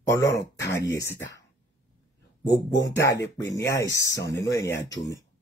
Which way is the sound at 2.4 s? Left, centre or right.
Left.